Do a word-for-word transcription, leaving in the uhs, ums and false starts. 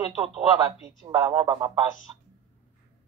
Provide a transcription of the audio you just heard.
To trois bapeti mbala moko bamapasa.